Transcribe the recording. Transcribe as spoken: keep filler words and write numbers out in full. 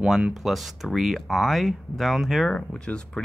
one plus three i down here, which is pretty